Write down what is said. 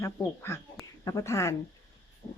ปลูกผักรับประทาน